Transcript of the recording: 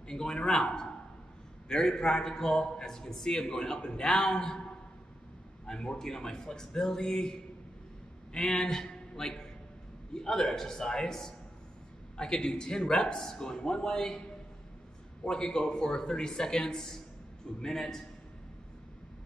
And going around. Very practical. As you can see, I'm going up and down. I'm working on my flexibility. And like the other exercise, I could do 10 reps going one way, or I could go for 30 seconds to a minute.